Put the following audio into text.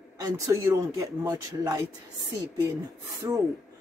And so you don't get much light seeping through.